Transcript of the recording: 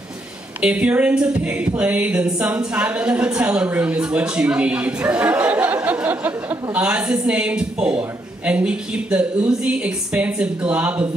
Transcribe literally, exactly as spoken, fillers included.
If you're into pig play, then some time in the hotel room is what you need. Ours is named Four, and we keep the oozy, expansive glob of